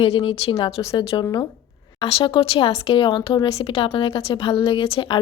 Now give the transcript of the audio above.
ভেজে নিচ্ছি নাচোসের জন্য। আশা করছি আজকের এই অন্থন রেসিপিটা আপনাদের কাছে ভালো লেগেছে। আর